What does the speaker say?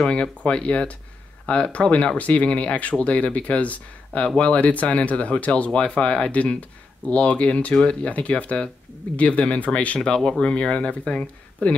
Showing up quite yet. Probably not receiving any actual data because while I did sign into the hotel's Wi-Fi, I didn't log into it. I think you have to give them information about what room you're in and everything. But anyway.